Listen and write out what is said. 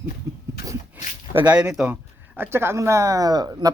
Kagaya nito. At saka ang